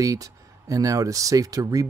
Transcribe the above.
And now it is safe to reboot.